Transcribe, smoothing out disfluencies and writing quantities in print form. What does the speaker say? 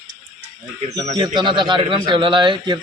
कीर्तनाचा कार्यक्रम ठेवलेला आहे.